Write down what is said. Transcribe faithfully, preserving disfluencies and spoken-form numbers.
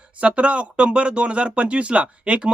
सतरा ऑक्टोबर दोन हजार पंचवीस ला एक.